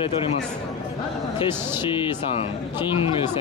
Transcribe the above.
れております。テッシーさん、キング。